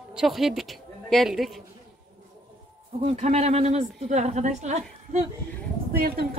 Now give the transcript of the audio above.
Çok yedik, geldik. Bugün kameramanımız Dudu arkadaşlar. Dudu Eltim.